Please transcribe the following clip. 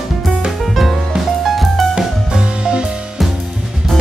(no speech)